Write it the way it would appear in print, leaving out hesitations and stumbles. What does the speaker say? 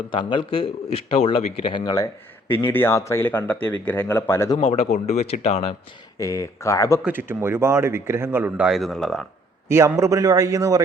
തങ്ങൾക്ക് ഇഷ്ടമുള്ള വിഗ്രഹങ്ങളെ, പിന്നീട് യാത്രയിൽ കണ്ടെത്തിയ വിഗ്രഹങ്ങളെ പലതും അവിടെ കൊണ്ടുവച്ചിട്ടാണ് കഅബക്ക് ചുറ്റും ഒരുപാട് വിഗ്രഹങ്ങൾ ഉണ്ടായത് എന്നുള്ളതാണ്. ഈ അംർ ഇബ്നു ലുഐ എന്ന്